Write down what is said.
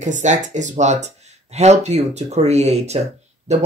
Because that is what help you to create the